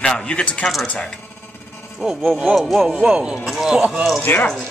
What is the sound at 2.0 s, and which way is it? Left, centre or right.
Speech, centre.